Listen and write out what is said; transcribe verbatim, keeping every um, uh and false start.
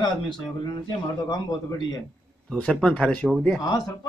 आदमी सहयोग लेना चाहिए, हमारा तो काम बहुत बढ़िया है। तो सरपंच थारे सहयोग दिया? हाँ, सरपंच।